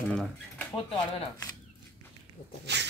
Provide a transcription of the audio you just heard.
না। করতে পারবে না।